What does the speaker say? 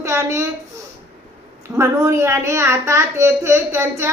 याने आता तेथे त्यांच्या.